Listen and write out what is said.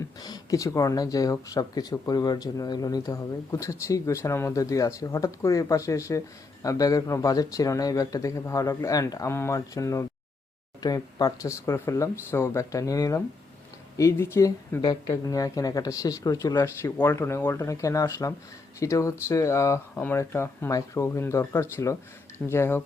কিছু করার নাই, যাই হোক সব কিছু পরিবারের জন্য এগুলো নিতে হবে। গুছাচ্ছি, গোছানোর মধ্যে দিয়ে আছি। হঠাৎ করে এ পাশে এসে ব্যাগের কোনো বাজেট ছিল না, এই ব্যাগটা দেখে ভালো লাগলো অ্যান্ড আমার জন্য আমি পারচেস করে ফেললাম। সো ব্যাগটা নিয়ে নিলাম। এইদিকে ব্যাগ ট্যাগ নেওয়া কেনাকাটা শেষ করে চলে আসছি ওয়ালটনে। ওয়ালটনে কেন আসলাম সেটা হচ্ছে আমার একটা মাইক্রো ওভেন দরকার ছিল। যাই হোক।